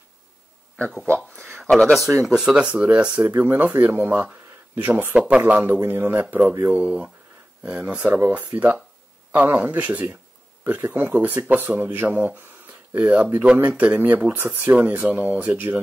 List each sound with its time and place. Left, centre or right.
1.5 s speech: centre
2.2 s speech: centre
3.3 s speech: right
5.1 s speech: centre
5.5 s speech: right
6.7 s speech: right
8.1 s speech: right